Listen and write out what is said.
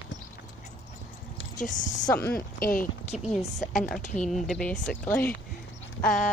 Just something to keep you entertained, basically.